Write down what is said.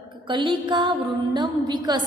કલિકા વૃંદમ વિકસ.